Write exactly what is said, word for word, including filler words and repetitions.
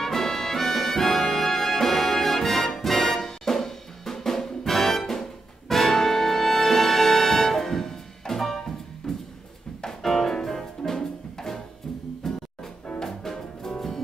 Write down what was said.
(no speech)